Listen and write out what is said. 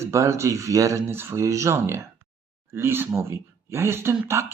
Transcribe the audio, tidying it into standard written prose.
Bardziej wierny swojej żonie? Lis mówi: ja jestem taki.